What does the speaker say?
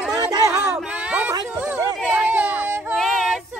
हम।